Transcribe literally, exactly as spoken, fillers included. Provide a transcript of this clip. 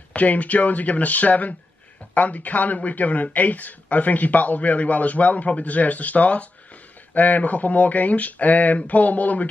James Jones, we've given a seven. Andy Cannon, we've given an eight. I think he battled really well as well and probably deserves to start um, a couple more games. Um, Paul Mullen, we've